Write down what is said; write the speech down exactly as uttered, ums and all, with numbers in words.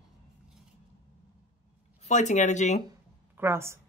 Fighting Energy. Grass.